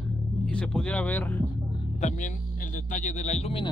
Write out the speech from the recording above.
Y se pudiera ver también el detalle de la iluminación.